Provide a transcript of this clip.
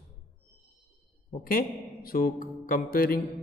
Okay, so comparing.